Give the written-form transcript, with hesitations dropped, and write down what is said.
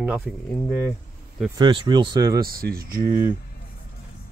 Nothing in there. The first real service is due.